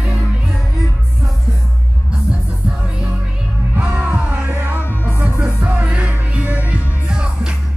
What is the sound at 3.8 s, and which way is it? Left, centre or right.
Music, centre.